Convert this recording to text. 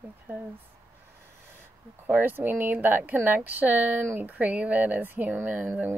Because, of course, we need that connection. We crave it as humans, and